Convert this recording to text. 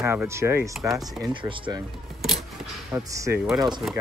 Have a chase. That's interesting. Let's see what else we got.